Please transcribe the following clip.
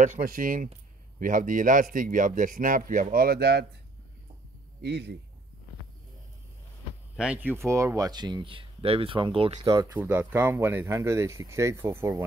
Machine. We have the elastic, we have the snap, we have all of that. Easy. Thank you for watching. David from goldstartool.com, 1-800-868-4418.